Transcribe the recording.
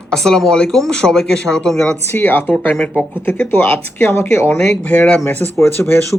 আসসালামু আলাইকুম, সবাইকে স্বাগতম জানাচ্ছি আতর টাইমের পক্ষ থেকে। তো আজকে আমাকে অনেক ভাইয়েরা মেসেজ করেছে, ভাইয়া।